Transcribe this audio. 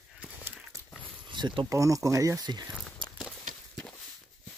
Se topa uno con ellas y.